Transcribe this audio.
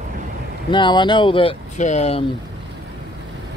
Now I know that